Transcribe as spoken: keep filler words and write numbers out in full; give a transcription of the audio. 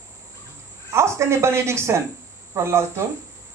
Ask any benediction, Prahlad told.